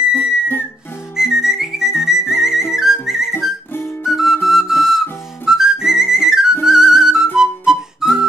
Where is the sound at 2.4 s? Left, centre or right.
Centre.